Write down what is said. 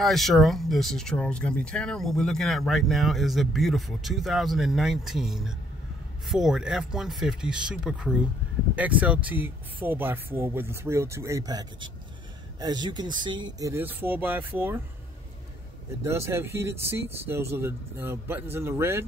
Hi, Cheryl. This is Charles Gumby Tanner. What we're looking at right now is the beautiful 2019 Ford F-150 SuperCrew XLT 4x4 with the 302A package. As you can see, it is 4x4. It does have heated seats. Those are the buttons in the red.